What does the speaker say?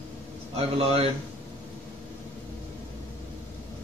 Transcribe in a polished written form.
Overload.